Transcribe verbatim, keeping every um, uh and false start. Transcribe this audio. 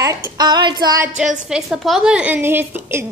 Alright, so I just fixed the problem, and here's the